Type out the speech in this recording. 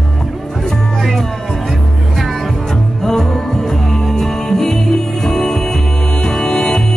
Oh, please.